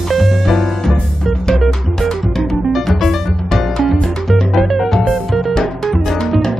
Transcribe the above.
(no speech)